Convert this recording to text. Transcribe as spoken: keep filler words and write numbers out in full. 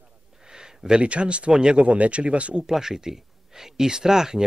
Veličanstvo njegovo neće li vas uplašiti? I strah njegov